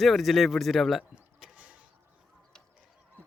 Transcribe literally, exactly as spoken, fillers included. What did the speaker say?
ஒரு ஜிலேபி பிடிச்சிட்டாப்ல.